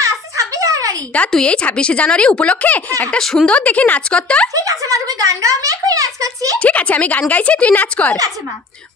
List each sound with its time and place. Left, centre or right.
0.0 s a sound: right
1.3 s a woman's voice: centre
3.1 s a woman's voice: centre
3.5 s a woman's voice: centre
4.6 s speech: right
6.6 s a woman's voice: centre